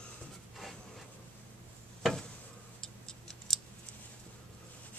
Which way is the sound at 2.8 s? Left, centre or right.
Centre.